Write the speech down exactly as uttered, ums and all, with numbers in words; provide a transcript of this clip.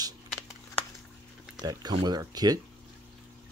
That come with our kit.